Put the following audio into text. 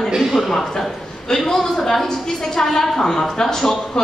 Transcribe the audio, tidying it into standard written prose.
Önemini korumakta. Ölüm olmasa dahi ciddi sekeller kalmakta. Şok,